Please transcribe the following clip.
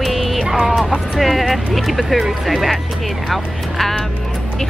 We are off to Ikebukuro today. We're actually here now. If